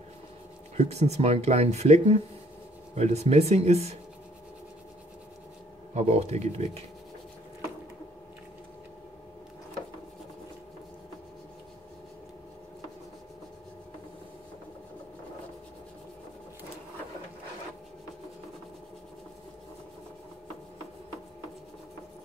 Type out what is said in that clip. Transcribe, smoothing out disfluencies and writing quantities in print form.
Höchstens mal einen kleinen Flecken, weil das Messing ist. Aber auch der geht weg.